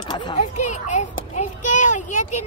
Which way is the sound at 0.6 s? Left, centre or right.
Left.